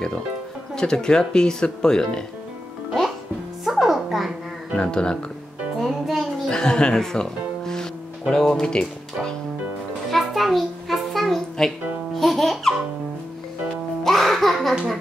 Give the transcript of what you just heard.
けど、ちょっとキュアピースっぽいよね。え、そうかな。なんとなく。全然似てない。そう。これを見ていこうか。ハサミ、ハサミ。はい。へへ。